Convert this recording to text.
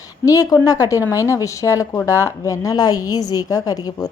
నీకున్న కఠినమైన విషయాలు కూడా వెన్నలా ఈజీగా కరిగిపోతాయి.